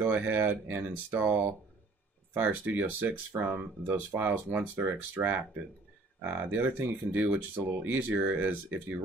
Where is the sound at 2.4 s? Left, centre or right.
Right.